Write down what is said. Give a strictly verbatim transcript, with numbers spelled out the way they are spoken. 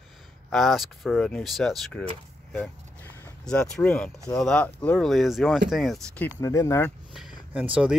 Ask for a new set screw, okay? Because that's ruined. So that literally is the only thing that's keeping it in there. And so these